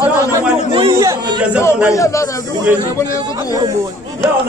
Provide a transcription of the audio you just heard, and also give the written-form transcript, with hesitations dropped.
Mwalimu ũsomethya secondary. Yaona.